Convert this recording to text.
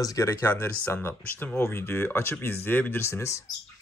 Gerekenleri size anlatmıştım. O videoyu açıp izleyebilirsiniz.